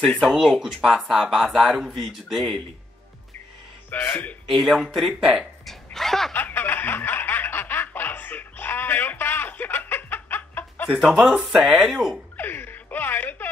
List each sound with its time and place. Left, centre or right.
0.2 s speech: centre
3.9 s speech: left
4.5 s speech: centre
5.4 s a sound: centre
6.3 s a sound: left
10.9 s speech: centre
12.4 s music: left